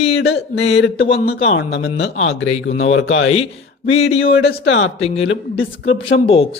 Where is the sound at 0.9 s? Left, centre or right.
Left.